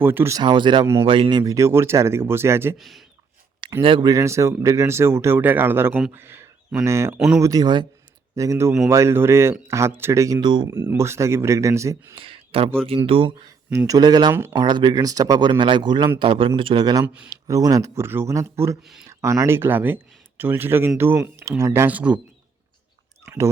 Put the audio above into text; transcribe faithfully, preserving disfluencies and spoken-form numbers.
প্রচুর সাহস, এরা মোবাইল নিয়ে ভিডিও করছে আর এদিকে বসে আছে। যাই হোক, ব্রেক ড্যান্সে ব্রেক ড্যান্সে উঠে উঠে এক আলাদা রকম মানে অনুভূতি হয় যে কিন্তু মোবাইল ধরে হাত ছেড়ে কিন্তু বসে থাকি ব্রেক ড্যান্সে। তারপর কিন্তু চলে গেলাম হঠাৎ ব্রেক ড্যান্স চাপার পরে মেলায় ঘুরলাম, তারপরে কিন্তু চলে গেলাম রঘুনাথপুর। রঘুনাথপুর আনাড়ি ক্লাবে চলছিল কিন্তু ড্যান্স গ্রুপ।